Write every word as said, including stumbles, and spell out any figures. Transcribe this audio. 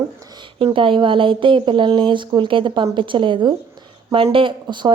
ఇంకా ఇవాళ అయితే పిల్లల్ని స్కూల్కి అయితే పంపించలేదు. మండే.